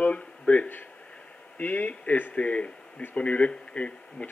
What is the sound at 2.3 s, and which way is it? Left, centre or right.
Speech, left.